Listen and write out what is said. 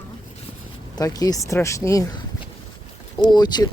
Такі страшні очі.